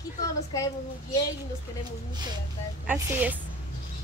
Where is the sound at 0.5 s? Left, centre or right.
Centre.